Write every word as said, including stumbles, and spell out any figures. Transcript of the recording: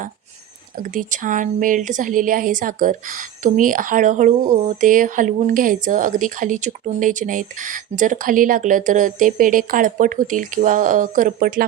अगदी छान मेल्ट झालेली आहे साखर. तुम्ही हळूहळू ते हलवून घ्यायचं, अगदी खाली चिकटून द्यायचे नाहीत. जर खाली लागलं तर ते पेढे काळपट होतील किंवा करपट लाग.